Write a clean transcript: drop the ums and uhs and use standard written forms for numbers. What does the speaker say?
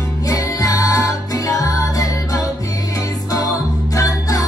Y en la pila del bautismo canta.